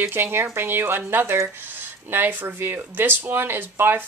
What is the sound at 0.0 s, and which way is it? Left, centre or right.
Speech, right.